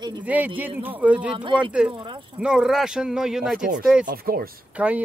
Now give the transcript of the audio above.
They didn't want no Russian, no United States. Of course.